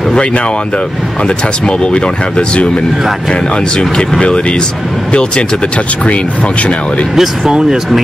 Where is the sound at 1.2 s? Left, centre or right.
Left.